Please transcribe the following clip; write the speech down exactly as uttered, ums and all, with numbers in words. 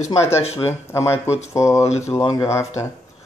This might actually, I might put for a little longer after.